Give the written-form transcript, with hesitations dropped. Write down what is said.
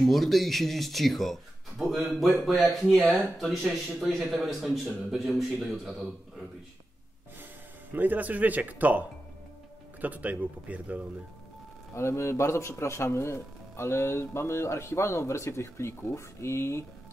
Mordę i siedzieć cicho. Bo jak nie, to dzisiaj tego nie skończymy. Będziemy musieli do jutra to robić. No i teraz już wiecie, kto. Kto tutaj był popierdolony. Ale my bardzo przepraszamy, ale mamy archiwalną wersję tych plików i.